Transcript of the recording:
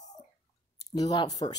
You out first.